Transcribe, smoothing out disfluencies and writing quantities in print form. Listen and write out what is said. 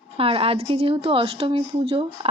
আর আজকে যেহেতু অষ্টমী পুজো,